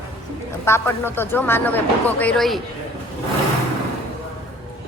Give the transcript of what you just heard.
પાપડનો તો જો માનવે ભૂકો કર્યો ઈ.